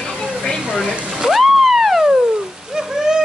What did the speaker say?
Woo!